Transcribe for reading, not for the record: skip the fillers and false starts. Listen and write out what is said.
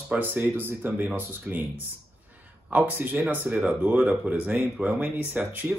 Parceiros e também nossos clientes. A Oxigênio Aceleradora, por exemplo, é uma iniciativa